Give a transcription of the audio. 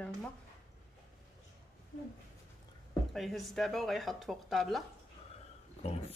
هما غيهز دابا وغيحط فوق الطابله.